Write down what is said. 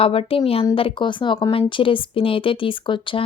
కాబట్టి మీ అందరి కోసం ఒక మంచి రెసిపీని అయితే తీసుకొచ్చాను.